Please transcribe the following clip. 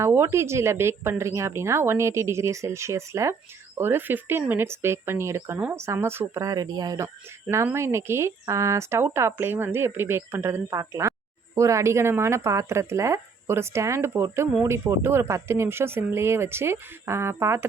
ஓடிஜியில் back பண்ணுறீங்க அப்படின்னா 180 degree செல்சியஸில் ஒரு 15 மினிட்ஸ் பேக் பண்ணி எடுக்கணும். செம்ம சூப்பராக ரெடி ஆகிடும். நம்ம இன்றைக்கி ஸ்டவ் டாப்லேயும் வந்து எப்படி பேக் பண்ணுறதுன்னு பார்க்கலாம். ஒரு அடிகனமான பாத்திரத்தில் ஒரு ஸ்டாண்டு போட்டு மூடி போட்டு ஒரு 10 நிமிஷம் சிம்லேயே வச்சு பாத்திரம்.